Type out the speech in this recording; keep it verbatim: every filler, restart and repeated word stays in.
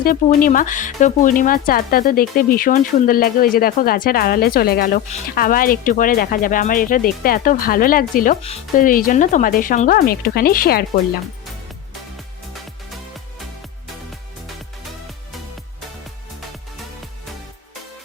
পূর্ণিমা, তো পূর্ণিমার চাঁদটা তো দেখতে ভীষণ সুন্দর লাগে। ওই যে দেখো গাছের আড়ালে চলে গেল, আবার একটু পরে দেখা যাবে। আমার এটা দেখতে এত ভালো লাগছিল, তো এই জন্য তোমাদের সঙ্গে আমি একটুখানি শেয়ার করলাম।